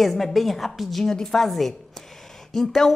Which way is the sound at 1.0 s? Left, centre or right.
Centre.